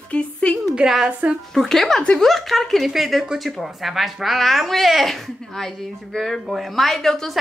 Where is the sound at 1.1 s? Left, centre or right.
Right.